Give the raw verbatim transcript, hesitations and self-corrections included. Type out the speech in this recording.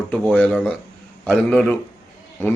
പോയാലാണ് അതിനൊരു.